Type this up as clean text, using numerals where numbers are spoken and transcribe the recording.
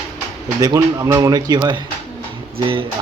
তো দেখুন আপনার মনে কি হয় যে।